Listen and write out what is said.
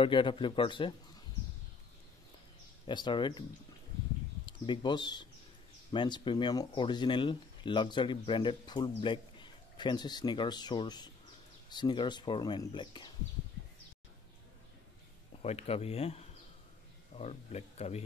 किया था फ्लिपकार्ट से। Asteroid Big Boss men's premium original luxury branded full black fancy sneakers sneakers for man black, white का भी है और ब्लैक का भी।